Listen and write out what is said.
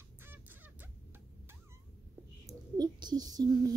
You kissing me?